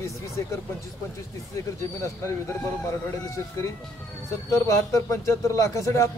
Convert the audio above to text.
20-20 acre, 25-25, 30 acre जमीन असणारे विदर्भ मराठवाड्यातले शेतकरी 70, 72, 75 लाखासाठी.